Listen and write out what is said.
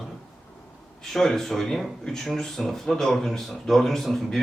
Şöyle söyleyeyim, 3. sınıfla 4. sınıf. 4. sınıfın